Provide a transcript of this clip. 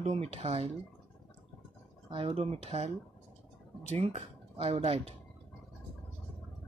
Iodomethyl zinc iodide.